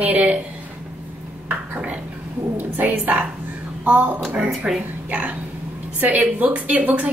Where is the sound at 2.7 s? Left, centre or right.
Right.